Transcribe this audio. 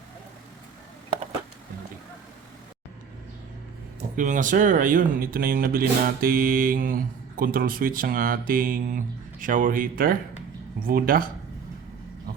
Okay mga sir, ayun, ito na yung nabili nating control switch ng ating shower heater, Voda.